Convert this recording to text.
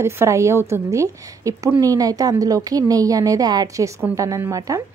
అది ఫ్రై అవుతుంది. ఇప్పుడు నేనైతే అందులోకి నెయ్యి అనేది యాడ్ చేసుకుంటాను అనమాట.